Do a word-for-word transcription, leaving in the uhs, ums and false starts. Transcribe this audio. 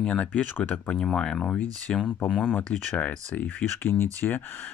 На печку, я так понимаю, но, видите, он, по-моему, отличается. И фишки не те.